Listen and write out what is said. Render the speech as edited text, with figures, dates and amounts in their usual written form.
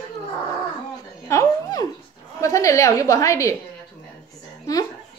เอ้า บ่ทันได้แล้วอยู่บ่ไฮดี้